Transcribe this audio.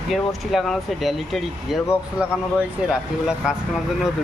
Gear বক্সটি লাগানো হচ্ছে ডেলিটারি gear box লাগানো রয়েছে। রাত্রিবেলা কাজ করার জন্য।